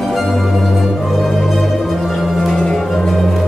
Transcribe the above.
(no speech)